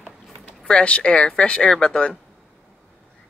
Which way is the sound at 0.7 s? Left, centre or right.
Left.